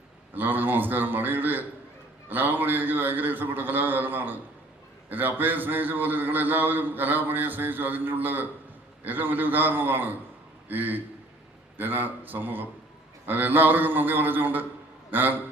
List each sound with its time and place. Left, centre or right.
0.3 s a man's voice: right